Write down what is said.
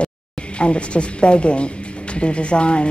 And it's just begging to be designed.